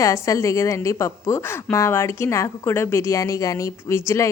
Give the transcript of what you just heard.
అస్సలు దిగదండి పప్పు. మా వాడికి నాకు కూడా బిర్యానీ కానీ వెజ్లో.